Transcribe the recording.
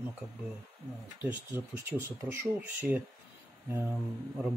Ну, как бы тест запустился, прошел, все.